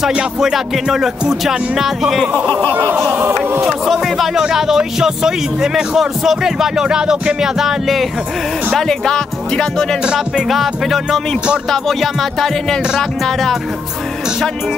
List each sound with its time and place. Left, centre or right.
0.4 s speech: centre
1.4 s music: centre
2.7 s a sound: right
3.6 s speech: centre
8.7 s speech: centre
10.1 s music: centre